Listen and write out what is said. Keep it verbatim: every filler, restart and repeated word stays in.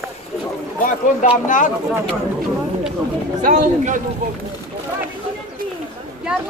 V-a condamnat? Sau încă nu vă... Chiar.